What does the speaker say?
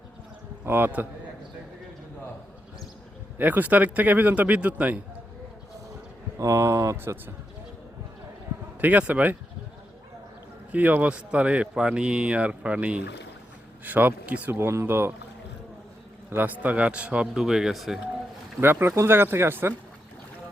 ও আচ্ছা, 21 তারিখ থেকে এ পর্যন্ত বিদ্যুৎ নাই। ও আচ্ছা আচ্ছা, ঠিক আছে ভাই। কি অবস্থা রে, পানি আর পানি, সব কিছু বন্ধ, রাস্তাঘাট সব ডুবে গেছে। ভাই, আপনারা কোন জায়গা থেকে আসছেন?